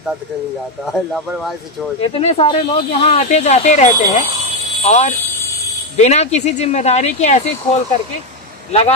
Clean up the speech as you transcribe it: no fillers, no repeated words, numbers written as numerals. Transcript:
नहीं जाता है, लापरवाही से छोड़। इतने सारे लोग यहाँ आते जाते रहते हैं और बिना किसी जिम्मेदारी के ऐसे खोल करके लगा।